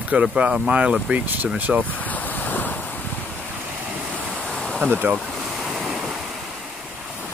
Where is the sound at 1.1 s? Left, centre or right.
Right.